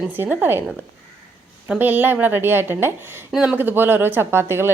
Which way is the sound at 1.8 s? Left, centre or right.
Right.